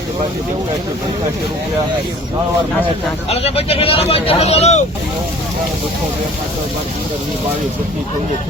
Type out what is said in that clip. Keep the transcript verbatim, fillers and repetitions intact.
બાસી, પંચ્યાસી, પંચ્યાસી રૂપિયા ત્રણ વાર મહેશ. બસો બે, પાંચ, દસ, બાર, પંદર, વીસ, બાવીસ, પચીસ, છવ્વીસ.